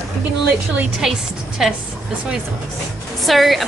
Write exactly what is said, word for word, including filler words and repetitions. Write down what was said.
You can literally taste test the soy sauce. So.